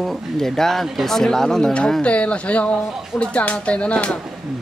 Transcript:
Ncaim dab ces xiam lav lub ntawd na. Tes los xyov yog ua li cas no tes ntawd na.